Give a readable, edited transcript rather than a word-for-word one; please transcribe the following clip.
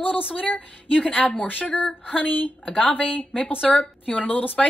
A little sweeter, you can add more sugar, honey, agave, maple syrup. If you want it a little spicy.